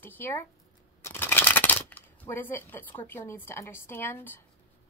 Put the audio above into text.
To hear? What is it that Scorpio needs to understand?